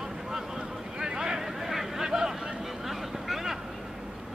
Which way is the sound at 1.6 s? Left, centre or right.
Centre.